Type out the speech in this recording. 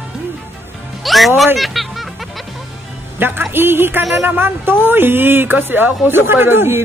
Oy! Nakaihi ka na naman, Toy! Kasi ako sa panaginip.